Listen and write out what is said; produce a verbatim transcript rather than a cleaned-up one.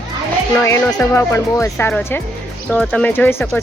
નો એનો સ્વભાવ પણ બહુ જ સારો છે. તો તમે જોઈ શકો.